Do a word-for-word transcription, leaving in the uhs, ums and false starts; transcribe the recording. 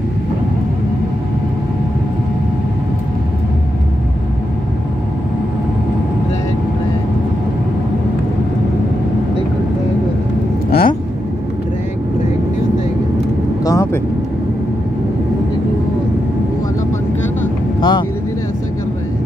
Drag drag देखो, drag हो रहा है। हैं? ड्रैग ड्रैग नहीं होता है क्या? कहाँ पे? वो देखो, वो, वो वाला पंखा है ना, हाँ। धीरे धीरे ऐसा कर रहा है।